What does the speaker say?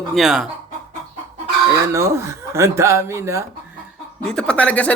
Niya. Ayan oh, ang dami na. Dito pa talaga sa